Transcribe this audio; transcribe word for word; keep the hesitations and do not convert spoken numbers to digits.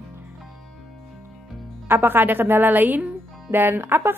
Apakah ada kendala lain dan apakah